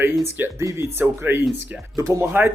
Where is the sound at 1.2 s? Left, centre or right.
Right.